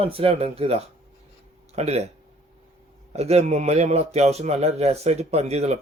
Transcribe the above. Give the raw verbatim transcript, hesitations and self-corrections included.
മനസ്സിലാവുണ്ട് നിങ്ങൾക്ക്. ഇതാ കണ്ടില്ലേ, അത് ഗമ്മുമ്മൽ നമ്മൾ അത്യാവശ്യം നല്ല രസമായിട്ട് പഞ്ച് ചെയ്തുള്ള.